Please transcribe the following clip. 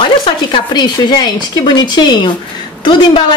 Olha só que capricho, gente, que bonitinho. Tudo embaladinho.